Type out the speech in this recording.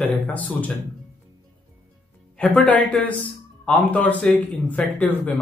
तरह का सूजन। हेपेटाइटिस आमतौर से एक इन्फेक्टिव बीमारी।